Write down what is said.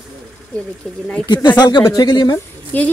ये देखिए जी, night suit आ गया कितने साल के बच्चे के लिए मैम? ये जी।